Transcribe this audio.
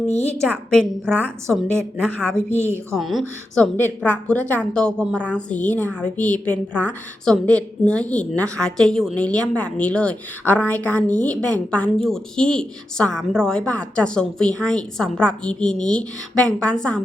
นี้จะเป็นพระสมเด็จนะคะพี่ๆของสมเด็จพระพุทธจารย์โตพรหมรังสีนะคะพี่ๆเป็นพระสมเด็จเนื้อหินนะคะ จะอยู่ในเลี่ยมแบบนี้เลย รายการนี้แบ่งปันอยู่ที่ 300 บาทจัดส่งฟรีให้สำหรับ EP นี้แบ่งปัน